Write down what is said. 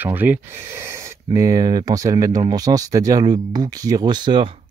Changer, mais pensez à le mettre dans le bon sens, c'est-à-dire le bout qui ressort.